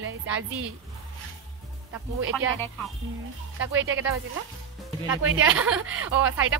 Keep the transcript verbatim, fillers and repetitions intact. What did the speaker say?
আহিছে আজি। তাকো এতিয়া উম, তাকো এতিয়া কেইটা বাজিলে? তাকো এতিয়া অঁ চাৰিটা।